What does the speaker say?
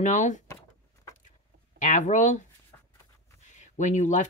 Avril, When You Left.